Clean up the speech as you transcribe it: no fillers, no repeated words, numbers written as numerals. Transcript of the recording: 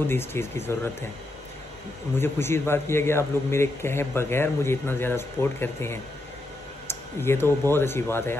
इस चीज़ की ज़रूरत है। मुझे खुशी इस बात की है कि आप लोग मेरे कहे बगैर मुझे इतना ज़्यादा सपोर्ट करते हैं, ये तो बहुत अच्छी बात है।